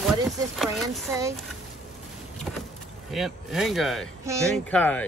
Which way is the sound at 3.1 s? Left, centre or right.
Centre.